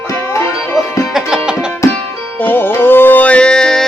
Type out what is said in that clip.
โอ้ย